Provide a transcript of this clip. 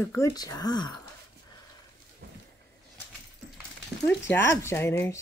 Good job. Good job, Shiners.